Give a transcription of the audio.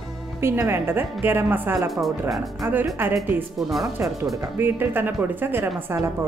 പിന്നെ വേണ്ടത് ഗരം മസാല പൗഡറാണ്. അതൊരു അര ടീസ്പൂണോളം ചേർത്ത് കൊടുക്കാം. വീട്ടിൽ തന്നെ പൊടിച്ച ഗരം മസാല.